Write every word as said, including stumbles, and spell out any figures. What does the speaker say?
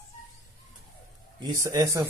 Isso, essa.